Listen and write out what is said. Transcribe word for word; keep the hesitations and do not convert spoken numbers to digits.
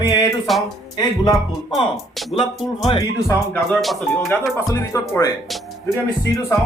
আমি এইটো চাওঁ, এই গোলাপ ফুল, অঁ, গোলাপ ফুল হয়। বিটো চাওঁ, গাজৰ পাচলি, অঁ, গাজৰ পাচলিৰ ভিতৰত পৰে। যদি আমি চিটো চাওঁ।